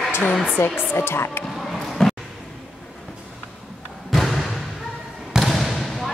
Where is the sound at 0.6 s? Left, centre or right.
Left.